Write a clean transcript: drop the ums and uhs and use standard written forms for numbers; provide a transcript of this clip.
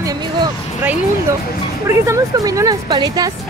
Mi amigo Raimundo, porque estamos comiendo unas paletas.